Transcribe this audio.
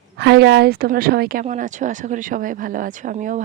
Hi guys, তোমরা সবাই কেমন আছো? আশা করি সবাই ভালো আছো। আমিও।